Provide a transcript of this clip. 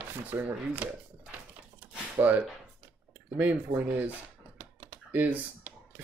considering where he's at. But the main point is